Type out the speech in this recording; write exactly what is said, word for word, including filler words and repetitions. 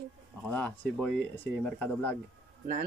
Ako na, si Boy, si Mercado Vlog. Na.